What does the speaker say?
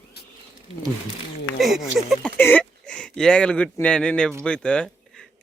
ఈగలు కుట్టినాని నొప్పితో.